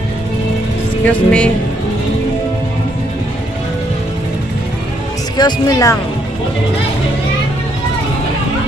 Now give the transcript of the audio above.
Excuse me. Excuse me lang.